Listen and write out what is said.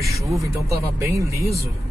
Chuva, então tava bem liso.